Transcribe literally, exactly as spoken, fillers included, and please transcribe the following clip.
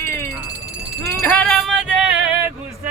घरामध्ये घुस.